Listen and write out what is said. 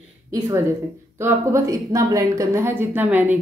इस वजह से। तो आपको बस इतना ब्लेंड करना है जितना मैंने।